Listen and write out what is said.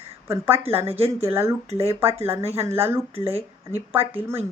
पण पाटलानं जनतेला लुटलंय, पाटलानं ह्यांना लुटलंय आणि पाटील म्हणजे.